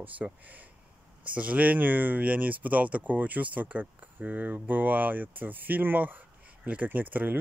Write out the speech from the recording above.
Все. К сожалению, я не испытал такого чувства, как бывает в фильмах, или как некоторые люди.